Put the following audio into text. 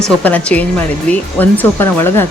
ಸೋಫಾನ change ಮಾಡಿದ್ವಿ. ಒಂದು ಸೋಫಾನ ಒಳಗೆ.